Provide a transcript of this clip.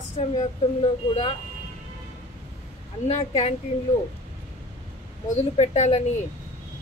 రాష్ట్రం వ్యాప్తంలో కూడా అన్నా క్యాంటీన్లు మొదలు పెట్టాలని.